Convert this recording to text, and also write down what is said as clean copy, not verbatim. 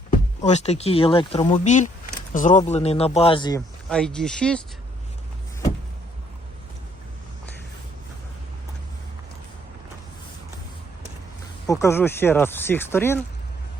Ось такий електромобіль, зроблений на базі ID6. Покажу ще раз всіх сторін.